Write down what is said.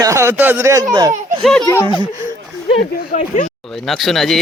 આવતો જ રે એકદમ. ભાઈ નકશું હજી.